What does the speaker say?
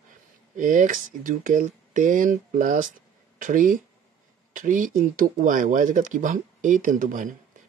X equal 10 plus 3, 3 into y, y জেগাত কি বহাম? এই 10টো বহাই দিম।